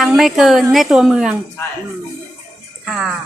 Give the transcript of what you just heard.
ไม่เกินในตัวเมือง ใช่ ค่ะ